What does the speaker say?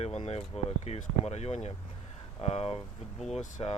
Вони в Київському районі. Відбулося.